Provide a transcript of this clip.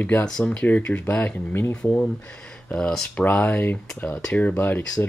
We've got some characters back in mini form, Spry, Terrorbyte, etc.